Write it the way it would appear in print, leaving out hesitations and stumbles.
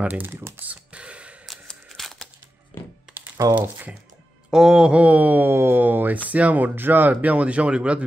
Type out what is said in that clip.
Randy Rhoads. Ok. Oh, e siamo già, abbiamo diciamo recuperato.